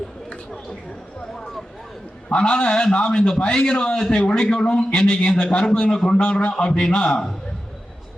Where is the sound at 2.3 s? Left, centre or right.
Left.